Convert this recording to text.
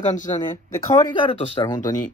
感じだね。で、変わりがあるとしたら本当に、